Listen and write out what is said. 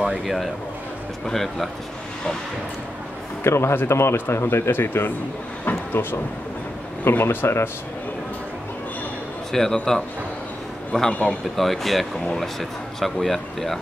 Vaikea ja jospa se nyt lähtisi pomppimaan. Kerro vähän siitä maalista, johon teit esityön tuossa kolmannessa erässä. Siellä vähän pomppi toi kiekko mulle sit, Saku jätti ja